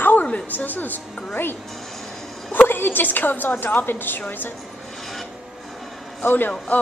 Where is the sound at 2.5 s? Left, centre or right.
Left.